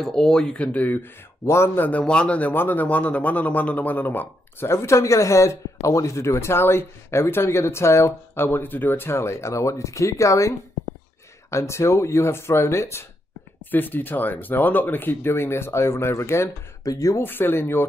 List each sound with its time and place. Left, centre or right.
0.0 s speech: centre; by 1.0 s left
1.4 s speech: left
1.8 s speech: left
4.6 s speech: left
11.5 s speech: left
13.7 s speech: left
16.8 s speech: left
17.2 s speech: left